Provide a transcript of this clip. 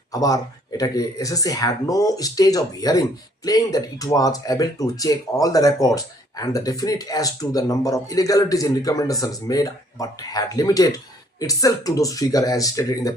আবার এটাকে SSC had no stage of hearing, claim that it was able to check all the records and the definite as to the number of illegalities in recommendations made, but had limited itself to those figure as stated in the